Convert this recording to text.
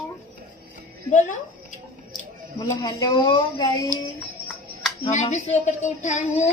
बोलो। बोलो, hello guys. मैं भी सो करके उठा हूँ।